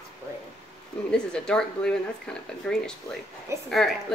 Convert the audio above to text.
Blue. This is a dark blue, and that's kind of a greenish blue. This is All right.